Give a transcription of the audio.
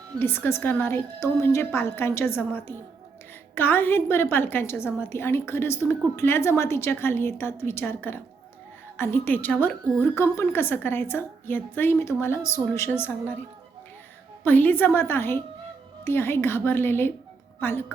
Discuss करणार आहे, तो म्हणजे पालकांच्या जमाती. काय आहेत बरं पालकांच्या जमाती आणि खरंच तुम्ही कुठल्या जमातीच्या खाली येतात विचार करा आणि त्याच्यावर ओव्हरकम पण कसं करायचं याचंही मी तुम्हाला सोल्युशन सांगणार आहे. पहिली जमात आहे ती आहे घाबरलेले पालक.